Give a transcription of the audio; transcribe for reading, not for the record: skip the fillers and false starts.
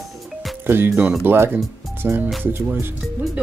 Because you doing a blackened salmon situation?